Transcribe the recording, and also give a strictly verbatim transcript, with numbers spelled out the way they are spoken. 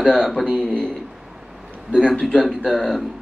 Ada apa ni, dengan tujuan kita.